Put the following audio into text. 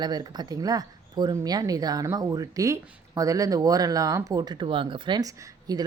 இருக்குது பார்த்தீங்களா? பொறுமையாக நிதானமாக உருட்டி முதல்ல இந்த ஓரெல்லாம் போட்டுட்டு வாங்க ஃப்ரெண்ட்ஸ். இதில்.